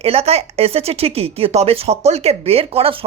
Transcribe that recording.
এলাকায় এসেছে ঠিকই, তবে সকলকে বের করা।